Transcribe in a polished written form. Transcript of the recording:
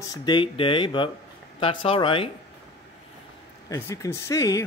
Sedate day, but that's all right. As you can see,